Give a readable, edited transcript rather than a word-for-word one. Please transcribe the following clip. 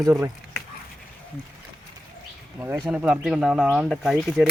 മഹേഷാണ് ഇപ്പോൾ നടത്തിക്കൊണ്ട് ആളിന്റെ കൈക്ക് ചെറിയ.